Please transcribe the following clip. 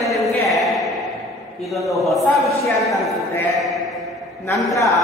ನಿಮಗೆ ಇದೊಂದು ಹೊಸ ವಿಷಯ ಅಂತ ಅನ್ಸುತ್ತೆ. ನಂತರ.